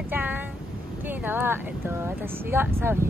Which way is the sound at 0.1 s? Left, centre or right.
Centre.